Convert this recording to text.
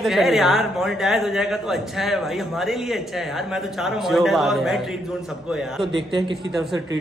खैर यार मोनेटाइज हो जाएगा तो अच्छा है भाई, हमारे लिए अच्छा है यार। मैं तो चाह रहा हूँ मोनेटाइज और मैं ट्रीट दूं सबको यार। तो देखते हैं किसकी तरफ से ट्रीट।